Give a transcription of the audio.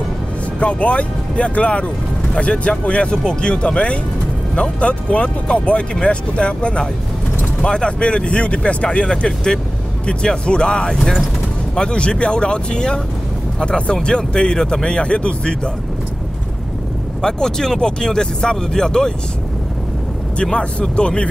Cowboy, e é claro, a gente já conhece um pouquinho também, não tanto quanto o cowboy que mexe com terraplanagem, mas das beiras de rio, de pescaria daquele tempo que tinha as rurais, né? Mas o Jeep rural tinha a tração dianteira também, a reduzida. Vai curtindo um pouquinho desse sábado, dia 2 de março de 2020.